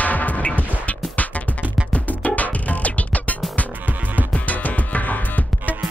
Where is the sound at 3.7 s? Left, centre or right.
Right.